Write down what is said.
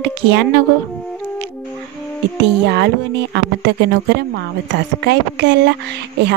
කියන්නකෝ. ඉතින් යාළුවනේ, අමතක නොකර මාව සබ්ස්ක්‍රයිබ් කරලා එහා.